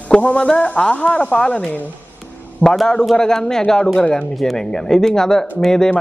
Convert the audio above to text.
කොහොමද ආහාර පාලනයෙන් බඩ අඩු කරගන්නේ, ඇඟ අඩු කරගන්නේ කියන එක ගැන. ඉතින් අද මේ දේ.